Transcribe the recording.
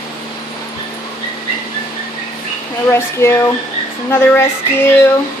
A rescue. It's another rescue.